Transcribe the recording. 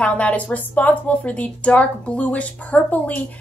That is responsible for the dark bluish purpley